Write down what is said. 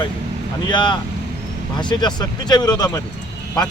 पाहिजे आणि या भाषेच्या सक्तीच्या विरोधामध्ये.